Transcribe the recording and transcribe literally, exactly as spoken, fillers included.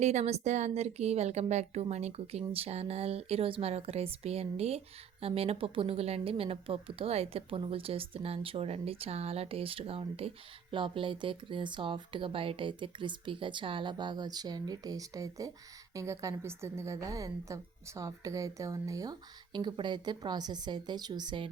నమస్తే అందరికీ, welcome back to Mani cooking channel. ఈరోజు మరొక రెసిపీ అండి, మినప పునుగులండి. మినపప్పుతో అయితే పునుగులు చేస్తున్నాను చూడండి, చాలా టేస్ట్గా ఉంటాయి. లోపలైతే సాఫ్ట్గా, బయట అయితే క్రిస్పీగా చాలా బాగా వచ్చాయండి. టేస్ట్ అయితే ఇంకా కనిపిస్తుంది కదా ఎంత సాఫ్ట్గా అయితే ఉన్నాయో. ఇంక ఇప్పుడైతే ప్రాసెస్ అయితే చూసేయండి.